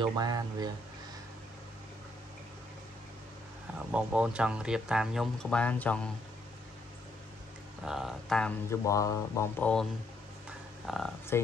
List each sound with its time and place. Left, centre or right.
0.0 s speech: centre
3.9 s speech: centre
7.8 s speech: centre
10.9 s speech: centre